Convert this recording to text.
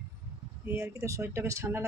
এই আর কি। তো শরীরটা বেশ ঠান্ডা।